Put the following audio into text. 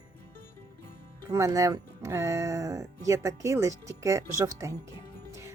В мене є такий, лише тільки жовтенький.